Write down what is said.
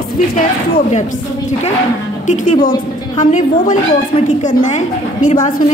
Which has two objects, ठीक है। टिक the box, हमने वो वाले बॉक्स में टिक करना है। मेरी बात सुने।